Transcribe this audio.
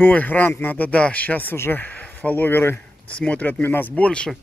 Ой, грант надо, да, сейчас уже фолловеры смотрят нас больше.